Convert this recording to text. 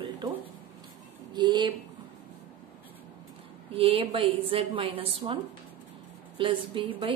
To a by z minus 1 plus b by.